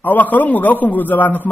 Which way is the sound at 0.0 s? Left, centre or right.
Left.